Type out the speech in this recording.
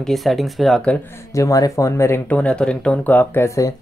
की सेटिंग्स पे जाकर जो हमारे फ़ोन में रिंगटोन है तो रिंगटोन को आप कैसे।